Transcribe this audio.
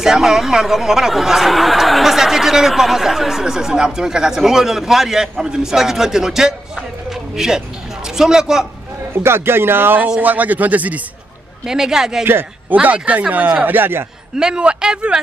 Sɛ ma na kɔ masa. Masa, gye na me kɔ masa. Sɛ na abotemi kasa kyerɛ. Wo no me pa deɛ. Wagye 20 no gye. Hwɛ. Som le kɔ. Wo ga ga nyinaa wagye 20 cedis. Me ga ga. Hwɛ, wo ga ga nyinaa ade ade. Me wɔ every.